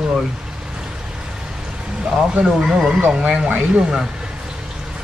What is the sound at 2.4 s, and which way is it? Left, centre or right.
Speech, centre.